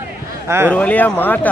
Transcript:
ஒரு வழியாக மாட்டை.